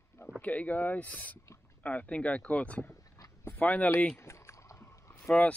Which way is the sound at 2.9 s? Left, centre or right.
Left.